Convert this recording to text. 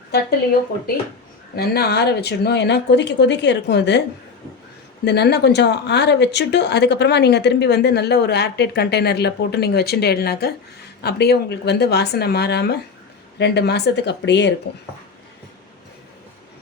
தட்டுலேயோ கொட்டி நல்லா ஆற வச்சிடணும். ஏன்னா கொதிக்க கொதிக்க இருக்கும் அது. இந்த நல்லா கொஞ்சம் ஆற வச்சுட்டு அதுக்கப்புறமா நீங்கள் திரும்பி வந்து நல்ல ஒரு ஏர்டைட் கண்டெய்னரில் போட்டு நீங்கள் வச்சுட்டேன்னாக்கா அப்படியே உங்களுக்கு வந்து வாசனை மாறாமல் 2 மாதத்துக்கு அப்படியே இருக்கும்.